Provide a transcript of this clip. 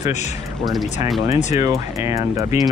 Fish we're going to be tangling into, and being